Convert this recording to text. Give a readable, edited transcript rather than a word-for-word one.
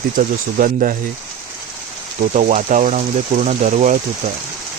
तिचा जो सुगंध आहे तो तर वातावरणामध्ये पूर्ण दरवळत होता.